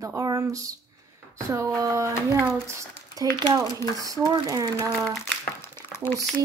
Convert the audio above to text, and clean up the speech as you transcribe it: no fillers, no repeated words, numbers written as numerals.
The arms. So yeah, let's take out his sword and we'll see.